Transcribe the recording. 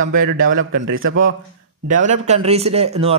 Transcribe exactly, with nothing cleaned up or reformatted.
Compared to developed countries. അപ്പോൾ developed കൺട്രീസിൽ എന്ന്.